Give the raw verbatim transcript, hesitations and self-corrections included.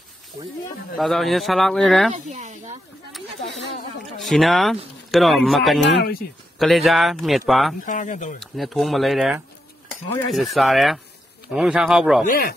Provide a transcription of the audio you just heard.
ꯇꯥꯖꯥꯎꯁꯤꯅ ꯁꯂꯥꯛ ꯂꯩꯔꯦ। ꯁꯤꯅ ꯀꯩꯅꯣ ꯃꯀꯟ ꯀꯂꯦꯖꯥ ꯃꯦꯠꯄ ꯁꯤꯅ ꯊꯣꯡꯕ ꯂꯩꯔꯦ। ꯁꯤꯗ ꯆꯥꯔꯦ। ꯃꯑꯣꯡ ꯏꯟꯁꯥꯡ ꯍꯥꯎꯕ꯭ꯔꯣ?